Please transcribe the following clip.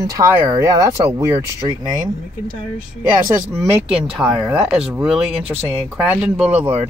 McIntyre. Yeah, that's a weird street name. McIntyre Street? Yeah, it says McIntyre. That is really interesting. And Crandon Boulevard.